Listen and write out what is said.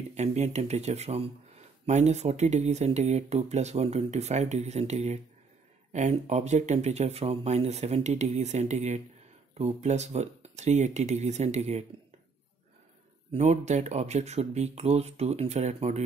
Ambient temperature from minus 40 degrees centigrade to plus 125 degrees centigrade and object temperature from minus 70 degrees centigrade to plus 380 degrees centigrade. Note that object should be close to infrared module.